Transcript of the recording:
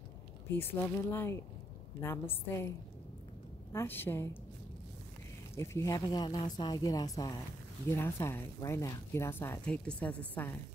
Peace, love, and light. Namaste. Ashe. If you haven't gotten outside, get outside. Get outside right now. Get outside. Take this as a sign.